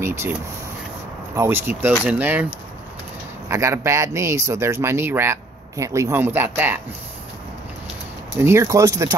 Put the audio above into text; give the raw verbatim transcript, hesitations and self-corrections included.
Need to. Always keep those in there. I got a bad knee, so there's my knee wrap. Can't leave home without that. And here close to the top.